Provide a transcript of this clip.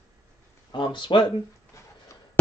I'm sweating.